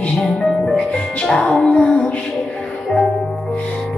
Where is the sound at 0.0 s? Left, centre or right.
Left.